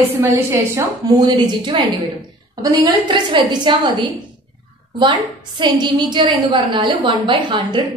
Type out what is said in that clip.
ഡെസിമലിന് ശേഷം 3 ഡിജിറ്റ് വേണ്ടി വരും. അപ്പൊ നിങ്ങൾ ഇത്ര ശ്രദ്ധിച്ചാൽ മതി. 1 സെന്റിമീറ്റർ എന്ന് പറഞ്ഞാൽ 1/100.